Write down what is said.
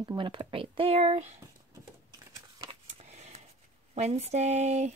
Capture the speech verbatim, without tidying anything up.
I'm gonna put right there. Wednesday.